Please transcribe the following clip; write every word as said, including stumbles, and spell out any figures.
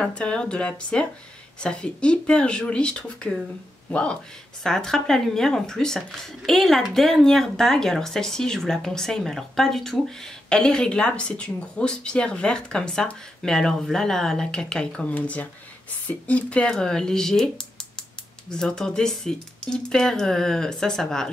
L'intérieur de la pierre, ça fait hyper joli, je trouve que waouh, ça attrape la lumière en plus. Et la dernière bague, alors celle-ci je vous la conseille, mais alors pas du tout. Elle est réglable, c'est une grosse pierre verte comme ça. Mais alors voilà la, la cacaille comme on dit. C'est hyper euh, léger. Vous entendez, c'est hyper... Euh, ça, ça va.